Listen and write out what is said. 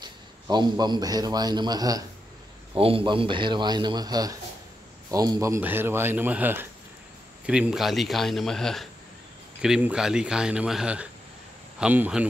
ओम बम भैरवाय नमः। ओम बम भैरवाय नमः। ओम बम भैरवाय नमः। क्रीम कालिकाय नमः। क्रीम कालिकाय नमः। हम हनु।